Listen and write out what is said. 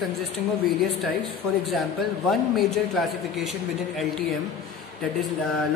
Consisting of various types. For example, one major classification within LTM, that is